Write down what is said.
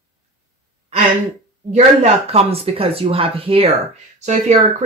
And your luck comes because you have hair. So if you're a